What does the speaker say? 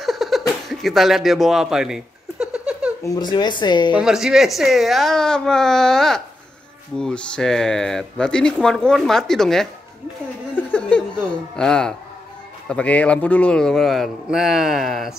Kita lihat dia bawa apa ini. Pembersih WC. Pembersih WC, alamak. Buset. Berarti ini kuman-kuman mati dong ya? Ini kan hitam-hitam tuh. Nah, kita pakai lampu dulu, teman-teman. Nah,